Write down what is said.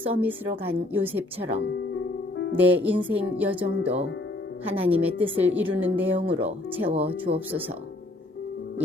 서밋으로 간 요셉처럼 내 인생 여정도 하나님의 뜻을 이루는 내용으로 채워 주옵소서.